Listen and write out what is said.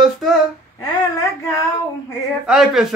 Gostou? É legal. Aí, pessoal.